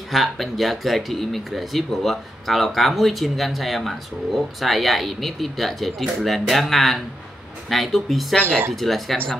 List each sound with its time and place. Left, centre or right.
0.1 s speech: centre
8.5 s speech: right
8.7 s speech: centre